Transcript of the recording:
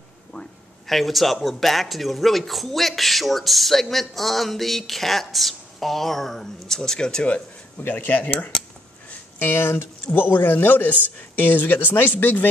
One. Hey, what's up? We're back to do a really quick, short segment on the cat's arms. Let's go to it. We got a cat here. And what we're going to notice is we got this nice big vein.